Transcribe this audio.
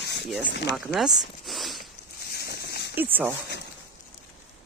Jest magnes. I co?